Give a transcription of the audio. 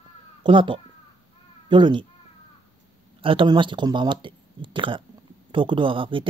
この後、夜に、改めましてこんばんはって言ってから、トークドアが開けて、